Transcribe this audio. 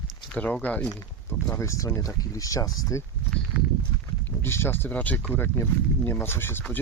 Droga i po prawej stronie taki liściasty. Liściasty raczej kurek nie ma co się spodziewać.